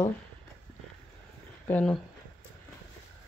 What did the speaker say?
কেন?